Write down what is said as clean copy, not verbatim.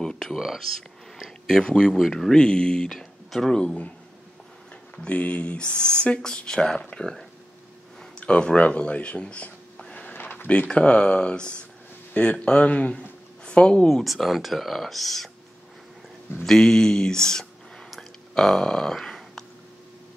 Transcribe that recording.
To us if we would read through the sixth chapter of Revelations, because it unfolds unto us these